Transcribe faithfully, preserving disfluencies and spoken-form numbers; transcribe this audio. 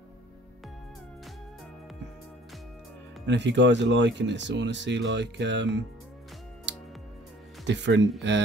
And if you guys are liking this, I wanna see like um, different uh,